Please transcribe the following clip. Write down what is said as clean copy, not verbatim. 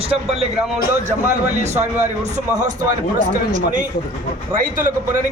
ఇష్టంపల్లి గ్రామంలో జమాల్ వల్లి స్వామివారి ఉర్సు మహోత్సవాన్ని పురస్కరించుకొని రైతులకు.